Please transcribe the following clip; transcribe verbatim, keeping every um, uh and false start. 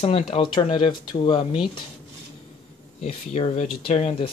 Excellent alternative to uh, meat. If you're a vegetarian, this